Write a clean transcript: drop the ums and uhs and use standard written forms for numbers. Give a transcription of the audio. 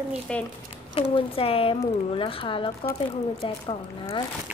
มีเป็นพวงกุญแจหมูนะคะ แล้วก็เป็นพวงกุญแจกล่องนะ